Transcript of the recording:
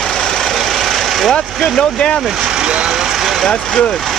Well, that's good. No damage. Yeah, that's good. That's good.